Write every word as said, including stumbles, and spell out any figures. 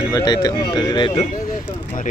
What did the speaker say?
బట్టి అయితే ఉంటుంది రేటు మరి.